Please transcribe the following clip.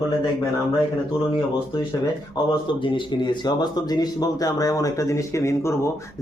করলে দেখবেন আমরা এখানে তুলনীয় বস্তু হিসেবে অবাস্তব জিনিসকে নিয়েছি। অবাস্তব জিনিস বলতে আমরা এমন একটা জিনিসকে মিন করব।